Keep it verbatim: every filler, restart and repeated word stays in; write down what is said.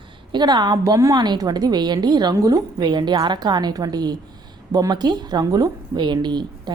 ఇక్కడ బొమ్మ అనేటువంటిది వేయండి, రంగులు వేయండి. అరక అనేటువంటి బొమ్మకి రంగులు వేయండి.